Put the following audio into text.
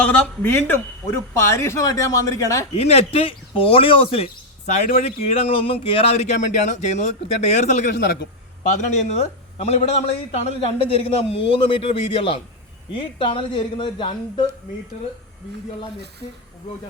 സ്വാഗതം. വീണ്ടും ഒരു പരീക്ഷണമായിട്ട് ഞാൻ വന്നിരിക്കുകയാണ്. ഈ നെറ്റ് പോളിഹൗസിൽ സൈഡ് വഴി കീടങ്ങളൊന്നും കയറാതിരിക്കാൻ വേണ്ടിയാണ് ചെയ്യുന്നത്. കൃത്യമായിട്ട് എയർ സർക്കുലേഷൻ നടക്കും. അപ്പോൾ അതിനാണ് ചെയ്യുന്നത്. നമ്മളിവിടെ ഈ ടണൽ രണ്ടും ചെയ്തിരിക്കുന്നത് 3 മീറ്റർ വീതിയുള്ളതാണ്. ഈ ടണൽ ചെയ്തിരിക്കുന്നത് 2 മീറ്റർ വീതിയുള്ള നെറ്റ് ഉപയോഗിച്ചാണ്.